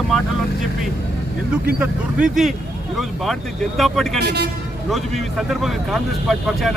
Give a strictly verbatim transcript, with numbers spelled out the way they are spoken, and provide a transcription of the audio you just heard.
మాటలు అని చెప్పి ఎందుకు ఇంత దుర్నీతి ఈరోజు భారతీయ జనతా పార్టీకని ఈరోజు మేము ఈ సందర్భంగా కాంగ్రెస్ పార్టీ పక్షాన.